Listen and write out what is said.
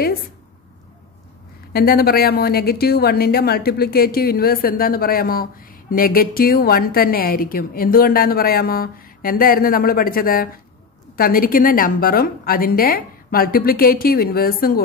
എന്താന്ന് പറയാമോ? നെഗറ്റീവ് വണ്ണിന്റെ മൾട്ടിപ്ലിക്കേറ്റീവ് ഇൻവേഴ്സ് എന്താന്ന് പറയാമോ? നെഗറ്റീവ് വൺ തന്നെ ആയിരിക്കും. എന്തുകൊണ്ടാന്ന് പറയാമോ? എന്തായിരുന്നു നമ്മൾ പഠിച്ചത്? തന്നിരിക്കുന്ന നമ്പറും അതിന്റെ മൾട്ടിപ്ലിക്കേറ്റീവ് ഇൻവേഴ്സും.